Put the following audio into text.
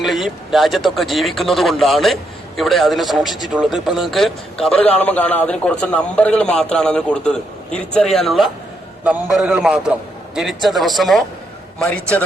ഈ രാജ്യത്തൊക്കെ ജീവിക്കുന്നത് കൊണ്ടാണ് ഇവിടെ അതിനെ സൂക്ഷിച്ചിട്ടുള്ളത്. ഇപ്പൊ നിങ്ങൾക്ക് ഖബർ കാണുമ്പോൾ കാണാം, അതിന് കുറച്ച് നമ്പറുകൾ മാത്രമാണ് അതിന് കൊടുത്തത്, തിരിച്ചറിയാനുള്ള നമ്പറുകൾ മാത്രം. ജനിച്ച ദിവസമോ മരിച്ച.